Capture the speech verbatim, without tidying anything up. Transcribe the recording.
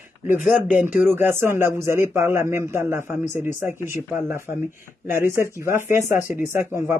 Le verbe d'interrogation, là, vous allez parler en même temps, la famille. C'est de ça que je parle, la famille. La recette qui va faire ça, c'est de ça qu'on va.